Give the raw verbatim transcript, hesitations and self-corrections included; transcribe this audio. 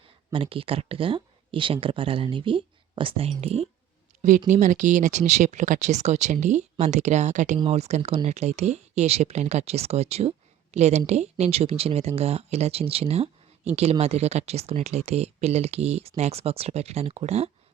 మనకి కరెక్ట్గా ఈ శంకరపారాలు అనేవి వస్తాయండి. వీటిని మనకి నచ్చిన షేప్లో కట్ చేసుకోవచ్చండి. మన దగ్గర కటింగ్ మౌల్డ్స్ కనుక ఉన్నట్లయితే ఏ షేప్లో అయినా కట్ చేసుకోవచ్చు. లేదంటే నేను చూపించిన విధంగా ఇలా చిన్న చిన్న ఇంకీల మాదిరిగా కట్ చేసుకున్నట్లయితే పిల్లలకి స్నాక్స్ బాక్స్లో పెట్టడానికి కూడా.